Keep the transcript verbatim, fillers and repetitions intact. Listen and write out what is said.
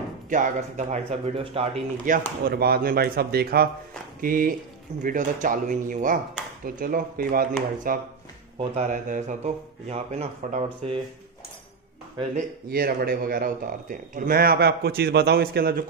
क्या कर सकता भाई साहब, वीडियो स्टार्ट ही नहीं किया और बाद में भाई साहब देखा कि वीडियो तो चालू ही नहीं हुआ। तो चलो कोई बात नहीं भाई साहब, होता रहता है ऐसा। तो यहाँ पे ना फटाफट से पहले ये रबड़े वगैरह उतारते हैं। और मैं यहाँ पे आपको चीज़ बताऊँ, इसके अंदर जो।